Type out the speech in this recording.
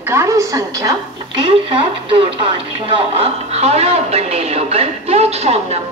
गाड़ी संख्या 37259 up Howrah Bandel local platform number.